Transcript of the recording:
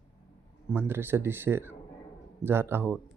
मंदिराच्या दिशेने जात आहोत.